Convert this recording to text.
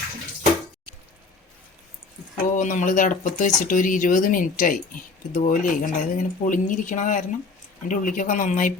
ഇപ്പോൾ നമ്മളിത് അടുപ്പത്ത് വെച്ചിട്ട് ഒരു 20 മിനിറ്റായി. ഇതുപോലെ കണ്ടോ, ഇതിങ്ങനെ പൊളിഞ്ഞിരിക്കണ കാരണം അതിന്റെ ഉള്ളിലേക്കൊക്കെ നന്നായി.